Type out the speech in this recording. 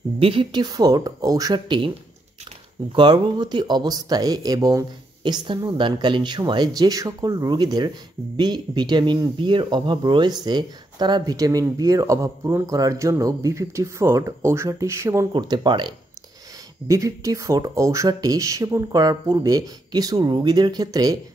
B54 ঔষধটি গর্ভবতী অবস্থায় এবং স্তন্যদানকালীন সময় যে সকল রোগীদের ভিটামিন বি এর অভাব রয়েছে, তারা ভিটামিন বি এর অভাব পূরণ করার জন্য B54 ঔষধটি সেবন করতে পারে। B54 ঔষধটি সেবন করার পূর্বে কিছু রোগীদের ক্ষেত্রে